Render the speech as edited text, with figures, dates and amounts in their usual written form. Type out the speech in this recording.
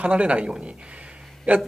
離れないように。いや。